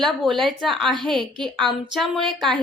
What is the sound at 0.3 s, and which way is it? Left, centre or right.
A woman's voice, centre.